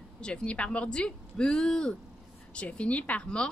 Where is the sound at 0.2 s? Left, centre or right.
Centre.